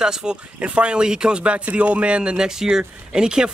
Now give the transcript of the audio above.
And finally he comes back to the old man the next year and he can't